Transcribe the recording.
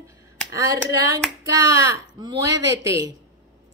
Arranca, muévete.